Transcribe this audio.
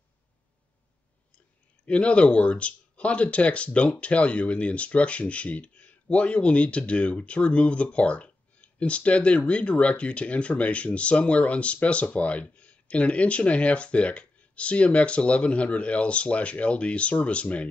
In other words, Honda techs don't tell you in the instruction sheet what you will need to do to remove the part. Instead, they redirect you to information somewhere unspecified in an inch and a half thick CMX 1100L/LD service manual.